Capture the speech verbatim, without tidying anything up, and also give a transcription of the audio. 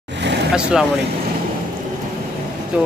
अस्सलाम वालेकुम। तो।